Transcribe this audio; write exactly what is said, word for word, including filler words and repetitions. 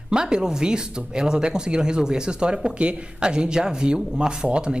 Mas pelo visto, elas até conseguiram resolver essa história porque a gente já viu uma foto, né?